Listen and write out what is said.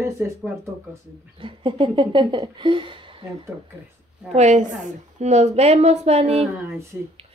Ese es cuarto cocina. ¿Tú crees? Pues nos vemos, Vani. Ay, sí.